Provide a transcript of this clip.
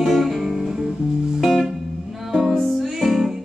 No sweet.